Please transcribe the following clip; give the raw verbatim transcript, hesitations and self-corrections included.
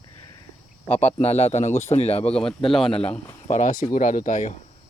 Apat na lata na gusto nila, bagamat dalawa na lang para sigurado tayo.